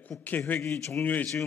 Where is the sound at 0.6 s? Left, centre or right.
Left.